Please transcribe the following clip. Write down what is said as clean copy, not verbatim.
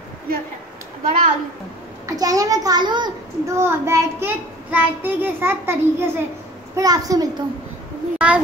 बड़ा आलू। चलिए मैं खा लूँ दो बैठ के रायते के साथ तरीके से, फिर आपसे मिलता हूँ।